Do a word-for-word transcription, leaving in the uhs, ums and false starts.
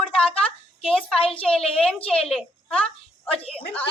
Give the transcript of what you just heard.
దాకా case file చేయలే, ఏం చేయలే. ఆ?